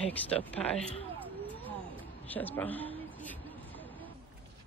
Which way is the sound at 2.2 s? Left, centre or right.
Centre.